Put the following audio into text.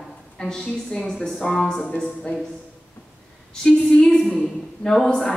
and she sings the songs of this place. She sees me, knows I